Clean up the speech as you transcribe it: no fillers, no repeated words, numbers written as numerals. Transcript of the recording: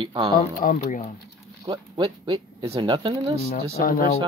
Umbreon. What? Wait, wait. Is there nothing in this? No, just no.